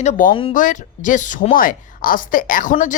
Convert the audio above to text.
কিন্তু বঙ্গের যে সময় আসতে এখনও যে।